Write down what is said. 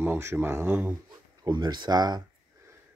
Tomar um chimarrão, conversar.